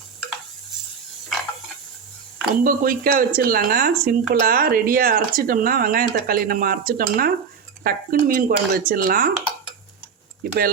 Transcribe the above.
ரொம்ப குயிக்காக வச்சிடலாங்க. சிம்பிளாக ரெடியாக அரைச்சிட்டோம்னா, வெங்காயம் தக்காளி நம்ம அரைச்சிட்டோம்னா டக்குன்னு மீன் குழம்பு வச்சிடலாம். இப்போ.